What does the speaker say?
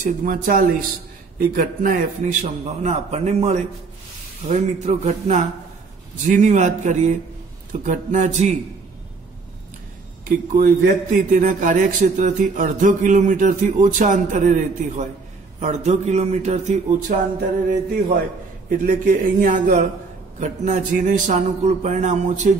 છેદમાં 40 એ ઘટના એફની સંભાવના આપણને મળે. હવે મિત્રો, ઘટના જીની વાત કરીએ તો ઘટના જી કે કોઈ વ્યક્તિ તેના કાર્યક્ષેત્રથી અડધો કિલોમીટરથી ઓછા અંતરે રહેતી હોય, અડધો કિલોમીટરથી ઓછા અંતરે રહેતી હોય એટલે કે અહીંયા આગળ ઘટના જીને સાનુકૂળ પરિણામો છે.